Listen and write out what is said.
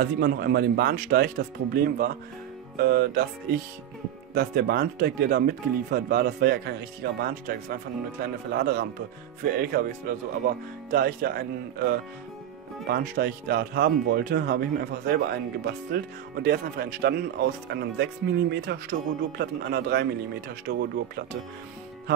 Da sieht man noch einmal den Bahnsteig. Das Problem war, dass der Bahnsteig, der da mitgeliefert war, das war ja kein richtiger Bahnsteig, das war einfach nur eine kleine Verladerampe für LKWs oder so. Aber da ich ja einen Bahnsteig da haben wollte, habe ich mir einfach selber einen gebastelt und der ist einfach entstanden aus einem 6 mm Styrodurplatte und einer 3 mm Styrodurplatte.